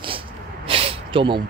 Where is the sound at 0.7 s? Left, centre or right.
Right.